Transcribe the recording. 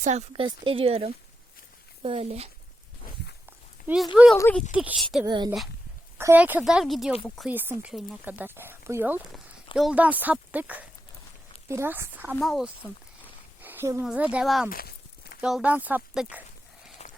Etrafı gösteriyorum. Böyle. Biz bu yolu gittik işte böyle. Kaya kadar gidiyor bu Kıyısın köyüne kadar bu yol. Yoldan saptık biraz ama olsun. Yolumuza devam. Yoldan saptık.